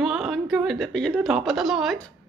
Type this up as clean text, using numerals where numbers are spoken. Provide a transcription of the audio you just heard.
I'm going to be at the top of the light.